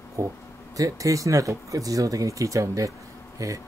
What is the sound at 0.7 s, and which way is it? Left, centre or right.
Speech, right.